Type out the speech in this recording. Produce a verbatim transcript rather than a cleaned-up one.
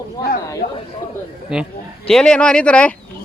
นี่เจเล่น้อยนี่ตัวไหน